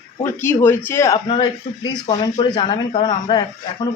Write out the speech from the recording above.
ওর কি হয়েছে আপনারা একটু প্লিজ কমেন্ট করে জানাবেন, কারণ আমরা এখনও।